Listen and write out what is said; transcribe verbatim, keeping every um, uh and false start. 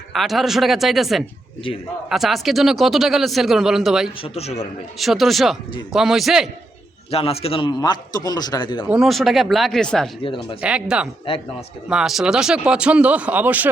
আঠারোশো টাকা চাইতেছেন? জি জি। আচ্ছা, আজকের জন্য কত টাকা হলে সেল করুন বলেন তো ভাই? সতেরোশো করেন ভাই। সতেরোশো? জি। কম হয়েছে? যান, আজকে তো মাত্র পনেরোশো টাকা দিয়ে দিলাম। পনেরোশো টাকা ব্ল্যাক রেসার। দিয়ে দিলাম ভাই। একদম। একদম আজকে। মাশাআল্লাহ। দর্শক পছন্দ অবশ্যই।